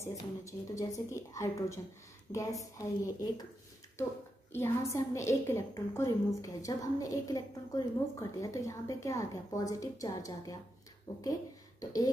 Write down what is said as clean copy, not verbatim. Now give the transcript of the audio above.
होने चाहिए। तो जैसे कि हाइड्रोजन गैस है ये एक, तो यहाँ से हमने एक इलेक्ट्रॉन को रिमूव किया। जब हमने एक इलेक्ट्रॉन को रिमूव कर दिया तो यहाँ पे क्या आ गया, पॉजिटिव चार्ज आ गया। ओके, तो एक।